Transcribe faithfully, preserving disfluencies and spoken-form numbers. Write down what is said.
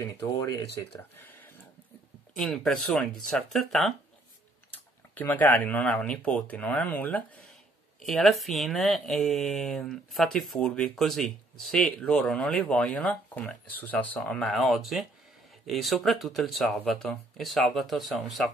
Genitori, eccetera. In persone di certa età che magari non hanno nipoti, non hanno nulla, e alla fine eh, fate i furbi, così se loro non li vogliono, come è successo a me oggi, e soprattutto il sabato. Il sabato c'è un sacco.